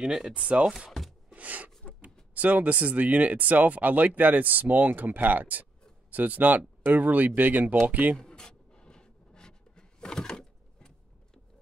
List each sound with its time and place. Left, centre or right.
0.0 s speech: centre
1.3 s a sound: right
2.3 s speech: right
8.2 s writing: centre